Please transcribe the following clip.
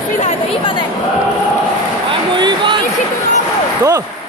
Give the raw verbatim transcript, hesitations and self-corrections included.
Ajmo Ivan! Go!